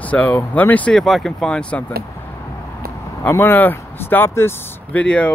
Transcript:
So let me see if I can find something. I'm gonna stop this video.